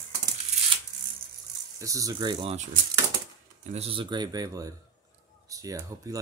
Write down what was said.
This is a great launcher, and this is a great Beyblade. So yeah, hope you like.